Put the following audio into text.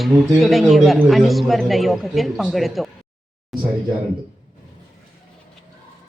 തുടങ്ങിയവർ അനുസ്മരണ യോഗത്തിൽ പങ്കെടുത്തു. സംസാരിക്കാറുണ്ട്.